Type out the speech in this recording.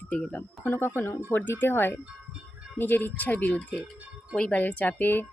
দিতে গেলাম। কখনো কখনো ভোট দিতে হয় নিজের ইচ্ছার বিরুদ্ধে, পরিবারের চাপে।